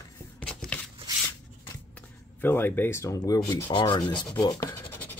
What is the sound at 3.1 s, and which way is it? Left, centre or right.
Speech, left.